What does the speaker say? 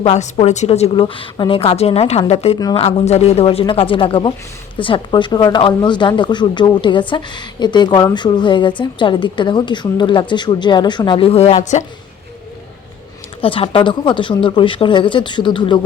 বাঁশ পড়েছিল যেগুলো মানে কাজে না, ঠান্ডাতে আগুন জ্বালিয়ে দেওয়ার জন্য কাজে লাগাবো। তো ছাদ পরিষ্কার করাটা অলমোস্ট ডান। দেখো সূর্যও উঠে গেছে, এতে গরম শুরু হয়ে গেছে। চারিদিকটা দেখো কি সুন্দর লাগছে, সূর্যের আলো সোনালি হয়ে আছে। তা ছাদটাও দেখো কত সুন্দর পরিষ্কার হয়ে গেছে, শুধু ধুলো।